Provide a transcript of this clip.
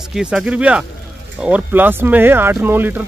इसकी साकिर भैया, और प्लस में है 8-9 लीटर।